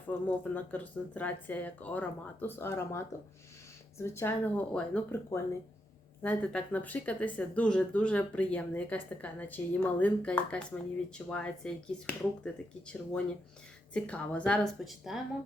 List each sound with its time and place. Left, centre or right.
0.3 s speech: centre
13.9 s speech: centre